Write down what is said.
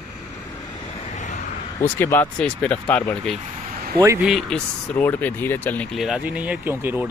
उसके बाद से इस पे रफ्तार बढ़ गई। कोई भी इस रोड पे धीरे चलने के लिए राजी नहीं है, क्योंकि रोड।